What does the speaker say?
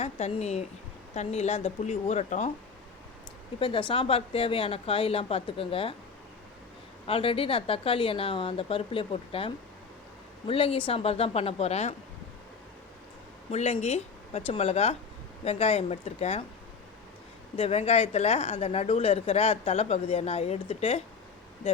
தண்ணியில் அந்த புளி ஊறட்டும். இப்போ இந்த சாம்பாருக்கு தேவையான காயெல்லாம் பார்த்துக்கோங்க. ஆல்ரெடி நான் தக்காளியை நான் அந்த பருப்புலேயே போட்டுட்டேன். முள்ளங்கி சாம்பார் தான் பண்ண போகிறேன். முள்ளங்கி, பச்சை மிளகா, வெங்காயம் எடுத்திருக்கேன். இந்த வெங்காயத்தில் அந்த நடுவில் இருக்கிற தலைப்பகுதியை நான் எடுத்துகிட்டு இந்த